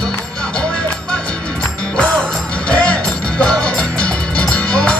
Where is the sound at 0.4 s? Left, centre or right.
Centre.